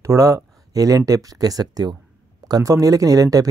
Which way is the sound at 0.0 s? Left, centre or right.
Right.